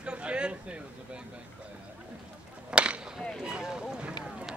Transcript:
I will say it was a bang bang play.